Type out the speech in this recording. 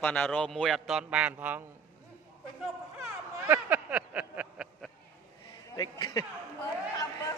ប៉ុន្តែរមួយអត់តន់បានផង។